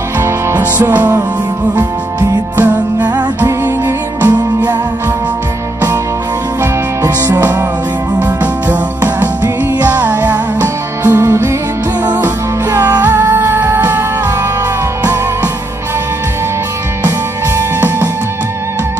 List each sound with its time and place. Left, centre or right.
0.2 s music: right
3.4 s music: right
4.2 s music: centre
6.6 s music: right
8.2 s music: centre
9.8 s music: right
11.1 s music: right
12.7 s music: right
17.6 s music: right